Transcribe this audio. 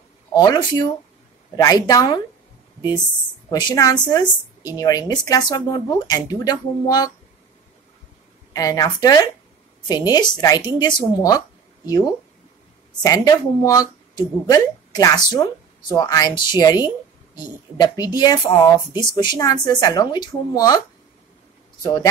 All of you write down these question answers in your English classwork notebook and do the homework. And after finish writing this homework, you send the homework to Google Classroom. So I am sharing the PDF of these question answers along with homework. So that